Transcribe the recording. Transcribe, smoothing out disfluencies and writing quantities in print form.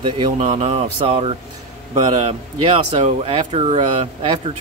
The Il-Na-Na of solder. But yeah, so after